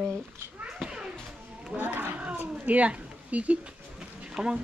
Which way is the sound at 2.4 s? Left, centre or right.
Right.